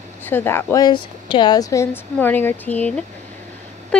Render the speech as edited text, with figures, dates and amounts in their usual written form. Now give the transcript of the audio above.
So that was Jasmine's morning routine.